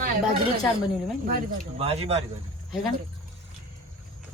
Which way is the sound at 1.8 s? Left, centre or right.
Centre.